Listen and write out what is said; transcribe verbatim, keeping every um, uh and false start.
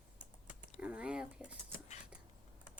Ama yapıyorsun sonuçta.